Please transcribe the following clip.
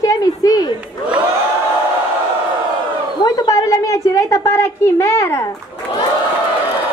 MC. Muito barulho à minha direita para a Quimera.